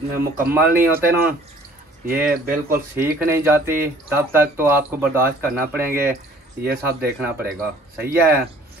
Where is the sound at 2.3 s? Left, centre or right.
Right.